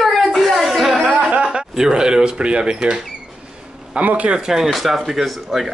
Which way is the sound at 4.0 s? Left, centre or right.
Right.